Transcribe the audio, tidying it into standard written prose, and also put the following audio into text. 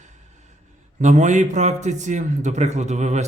На моїй практиці, до прикладу, ви